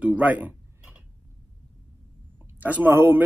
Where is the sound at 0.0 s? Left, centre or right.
Right.